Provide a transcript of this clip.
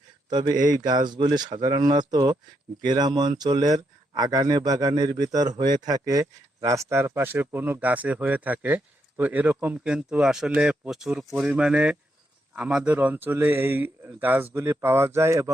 তবে এই গাছগুলি সাধারণত গ্রাম অঞ্চলের আগানে বাগানের ভিতর হয়ে থাকে, রাস্তার পাশে কোনো গাছে হয়ে থাকে। তো এরকম কিন্তু আসলে প্রচুর পরিমাণে আমাদের অঞ্চলে এই গাছগুলি পাওয়া যায়। এবং